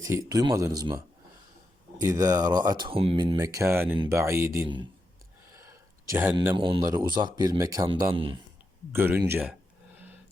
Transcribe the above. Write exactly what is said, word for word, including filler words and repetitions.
Duymadınız mı? İzâ ra'athum min mekânin ba'idin. Cehennem onları uzak bir mekandan görünce.